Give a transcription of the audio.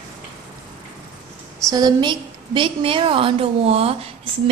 So the big, big mirror on the wall is.